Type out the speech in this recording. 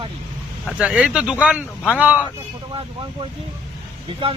আচ্ছা, এই তো দোকান ভাঙা। ছোট বড় দোকান করেছি, বিকাল।